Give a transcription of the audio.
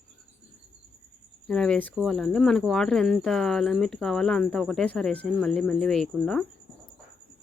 ఇలా వేసుకోవాలండి. మనకు వాటర్ ఎంత లిమిట్ కావాలో అంత ఒకటేసారి వేసేయండి, మళ్ళీ మళ్ళీ వేయకుండా.